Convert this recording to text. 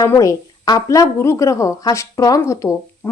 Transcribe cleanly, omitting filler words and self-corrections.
त्यामुळे आपला गुरुग्रह हा स्ट्रॉंग होतो.